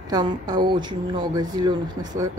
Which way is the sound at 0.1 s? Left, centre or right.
Centre.